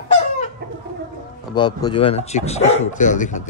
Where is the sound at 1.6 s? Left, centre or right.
Centre.